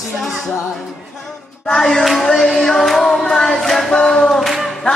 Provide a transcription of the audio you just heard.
Fly away on my devil.